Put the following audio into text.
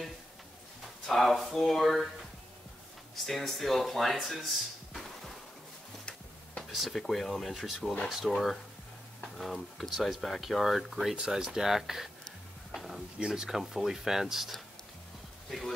Tile floor, stainless steel appliances. Pacific Way Elementary School next door. Good sized backyard, great sized deck. Units come fully fenced. Take a look.